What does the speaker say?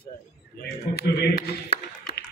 Kuksowicz.